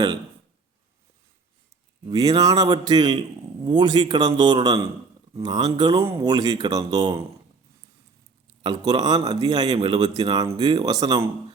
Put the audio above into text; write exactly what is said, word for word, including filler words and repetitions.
வீணானவற்றில் மூழ்கி கிடந்தோருடன் நாங்களும் மூழ்கி கிடந்தோம். அல் குர்ஆன் அத்தியாயம் எழுபத்தி நான்கு வசனம்.